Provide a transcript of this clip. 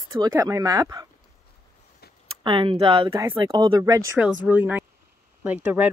To look at my map, and the guy's like, oh, the red trail is really nice, like the red.